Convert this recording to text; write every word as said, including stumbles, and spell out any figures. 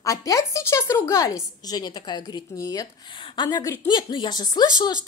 Опять сейчас ругались? Женя такая говорит, нет. Она говорит, нет, ну я же слышала, что